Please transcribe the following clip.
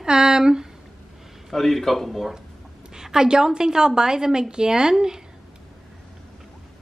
I'd eat a couple more. I don't think I'll buy them again.